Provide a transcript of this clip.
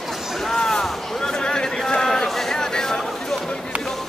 자, 보여줘야 됩니다. 이제 해야 돼요. 뒤로, 뒤로.